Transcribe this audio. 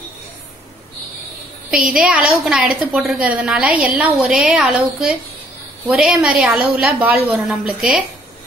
இப்போ இதே அளவுக்கு நான் எடுத்து போட்டிருக்கிறதுனால எல்லாம் ஒரே அளவுக்கு ஒரே மாதிரி அளவுல பால் வரும் நம்மளுக்கு.